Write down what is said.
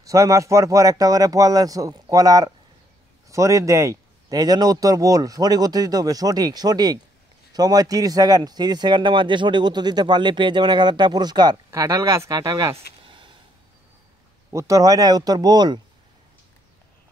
6 মাস পর পর একটা করে ফল কলার শরীর দেয়, এই জন্য উত্তর ভুল। সঠিক উত্তর দিতে হবে, সঠিক সঠিক। সময় 30 সেকেন্ড। 30 সেকেন্ডের মধ্যে সঠিক উত্তর দিতে পারলে পেয়ে যাবেন 1000 টাকা পুরস্কার। কাঁঠাল গাছ, কাঁঠাল গাছ। উত্তর হয় না, উত্তর ভুল।